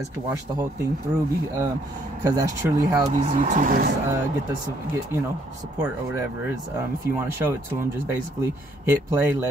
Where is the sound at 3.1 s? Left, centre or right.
Right.